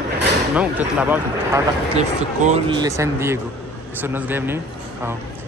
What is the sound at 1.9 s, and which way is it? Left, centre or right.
A man's voice, centre.